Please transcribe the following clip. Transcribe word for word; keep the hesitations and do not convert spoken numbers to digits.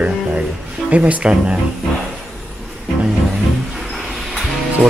Tayo. Ay, may scanner. Ayan. So,